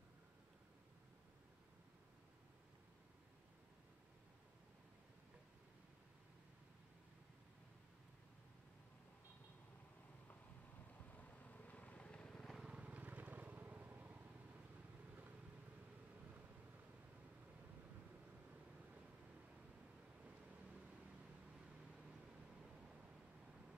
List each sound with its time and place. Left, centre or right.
11.1 s vehicle: left; by 12.5 s centre
12.6 s vehicle: right